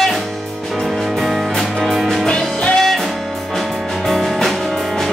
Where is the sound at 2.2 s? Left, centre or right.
Centre.